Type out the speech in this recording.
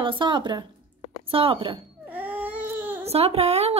Ela sopra. Sopra. Sopra ela.